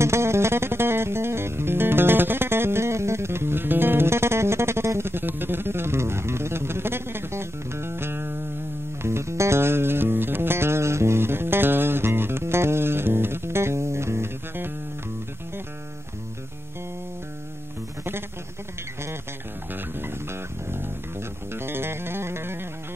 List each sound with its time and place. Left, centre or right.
0.0 s music: right
19.7 s music: right